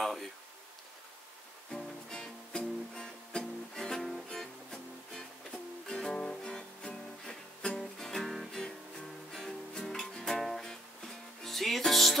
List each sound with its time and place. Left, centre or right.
0.0 s a sound: centre
1.7 s music: centre
5.9 s music: centre